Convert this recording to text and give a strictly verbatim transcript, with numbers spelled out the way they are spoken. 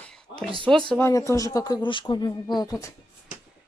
Пылесос Ваня тоже как игрушка у него была тут.